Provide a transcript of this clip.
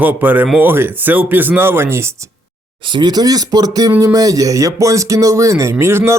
Перемоги – це впізнаваність. Світові спортивні медіа, японські новини, міжнародні.